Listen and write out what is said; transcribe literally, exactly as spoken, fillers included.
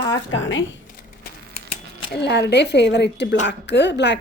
ബ്ലാക്കാണേ, എല്ലാവരുടെയും favourite black. Black.